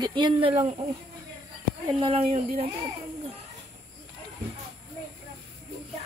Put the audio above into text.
Yan na lang, oh. Yan na lang yung di natatanggal.